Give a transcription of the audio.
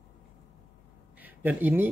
Dan ini